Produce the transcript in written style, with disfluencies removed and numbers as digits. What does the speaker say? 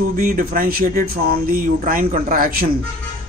To be differentiated from the uterine contraction.